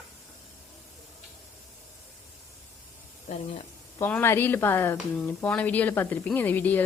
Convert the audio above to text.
பாருங்க, போன அரியில் போன வீடியோவில் பார்த்துருப்பீங்க, இந்த வீடியோ.